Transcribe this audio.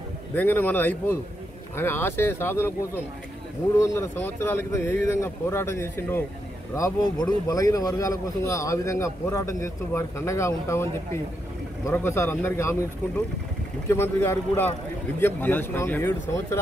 దేంగానే మనం అయిపోదు. ఆయన ఆశయ సాధన కోసం 300 సంవత్సరాల క్రితం ఏ విధంగా పోరాటం చేసిండో రాబో బడుగు బలహీన వర్గాల కోసం ఆ విధంగా పోరాటం చేస్తూ వారికి అండగా ఉంటామని చెప్పి మరొకసారి అందరికీ హామీ ఇచ్చుకుంటూ ముఖ్యమంత్రి గారు కూడా విజ్ఞప్తి చేస్తున్నాం. 7 సంవత్సరాలు.